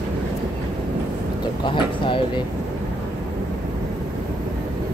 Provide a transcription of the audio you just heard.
Nyt on 8 yli.